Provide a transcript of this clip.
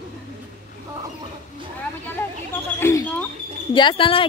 Hagamos ya los equipos porque si no. Ya están los